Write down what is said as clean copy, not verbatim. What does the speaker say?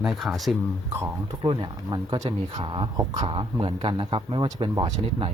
ในขาซิมของทุกรุ่นเนี่ยมันก็จะมีขา 6 ขาเหมือนกันนะครับ ไม่ว่าจะเป็นบอร์ดชนิดไหน